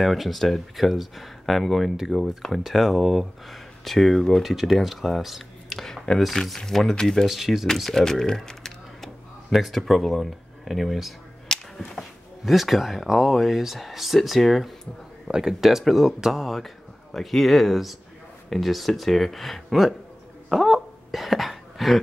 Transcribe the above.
Sandwich instead because I'm going to go with Quintel to go teach a dance class. And this is one of the best cheeses ever. Next to provolone, anyways. This guy always sits here like a desperate little dog, like he is, and just sits here. Look. Oh!